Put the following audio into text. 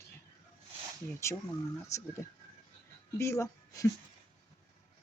Є чорна, в номінації буде біла.